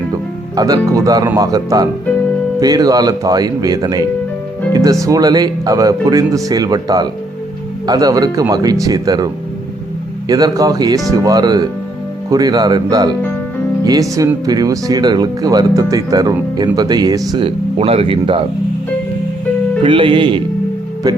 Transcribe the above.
வேண்டும். அதற்கு உதாரணமாகத்தான் பேறுகால தாயின் வேதனை. இந்த சூழலை அவர் புரிந்து செயல்பட்டால் அது அவருக்கு மகிழ்ச்சியை தரும். எதற்காக இயேசு இவ்வாறு கூறினார் என்றால், இயேசுவின் பிரிவு சீடர்களுக்கு வருத்தத்தை தரும் என்பதை இயேசு உணர்கின்றார். பிள்ளையை